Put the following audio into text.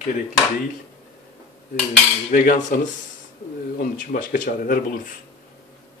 Gerekli değil. Vegansanız onun için başka çareler buluruz.